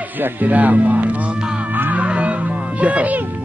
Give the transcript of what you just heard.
Check it out. Yo.